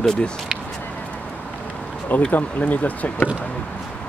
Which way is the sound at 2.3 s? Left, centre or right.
Left.